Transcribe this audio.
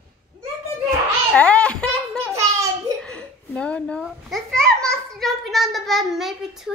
Look at your head. Eh. Look at your head. No. The three monster jumping on the bed, maybe two.